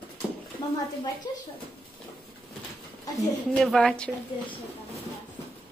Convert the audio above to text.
Мама, ти бачиш що? А де, Не бачу. А де що там?